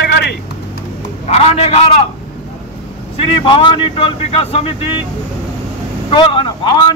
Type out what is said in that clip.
गरी धरान 11 श्री भवानी टोल विकास समिति टोल भवानी।